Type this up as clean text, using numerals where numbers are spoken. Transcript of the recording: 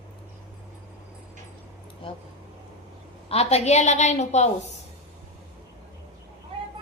हो का? आता गेला काय नो पाऊस.